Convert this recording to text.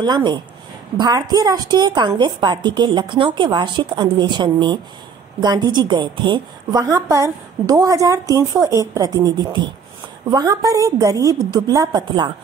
में भारतीय राष्ट्रीय कांग्रेस पार्टी के लखनऊ के वार्षिक अधिवेशन में गांधी जी गए थे। वहां पर 2301 प्रतिनिधि थे। वहां पर एक गरीब दुबला पतला।